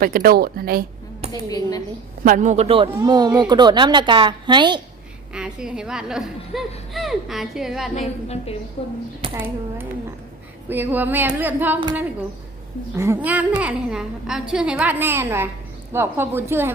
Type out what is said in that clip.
ไปกระโดดนั่นเอง เด้งดึงนะดิ บัดหมู่กระโดด หมู่กระโดดนำนะกะให้ หาชื่อให้วาดเลย หาชื่อให้วาดเลย มันเป็นคน ใส่หัวนั่นน่ะ กูอยากหัวแม่มันเลื่อนท้องมาแล้วกู งามแท้เลยนะ เอาชื่อให้วาดแน่นว่ะ บอกพ่อบุญชื่อให้